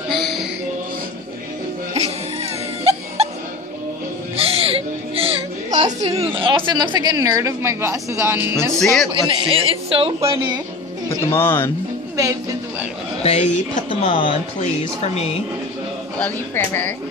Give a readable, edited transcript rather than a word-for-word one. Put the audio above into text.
Austin looks like a nerd with my glasses on. Let's see it. Let's see it. It's so funny. Put them on. Babe, put them on. Babe, put them on, please, for me. Love you forever.